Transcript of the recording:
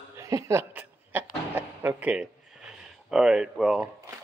Okay. All right. Well,